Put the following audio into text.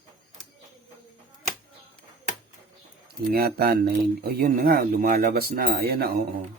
Ingatan na oh, yun na nga, lumalabas na. Ayan na, oo.